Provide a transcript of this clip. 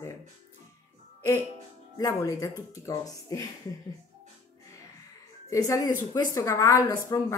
E la volete a tutti i costi. Se salite su questo cavallo a